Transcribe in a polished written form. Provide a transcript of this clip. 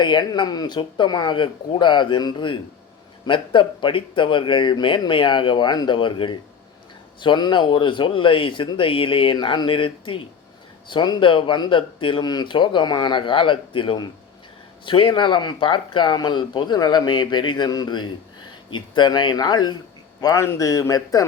எண்ணம் சுத்தமாக கூடாதென்று மெத்த படித்தவர்கள் மேன்மையாக வாழ்ந்தவர்கள் சொன்ன ஒரு சொல்லை சிந்தையிலே நான் நிறுத்தி சொந்த பந்தத்திலும் சோகமான காலத்திலும் சுயநலம் பார்க்காமல் பொதுநலமே பெரிதென்று இத்தனை நாள் வாழ்ந்து மெத்த.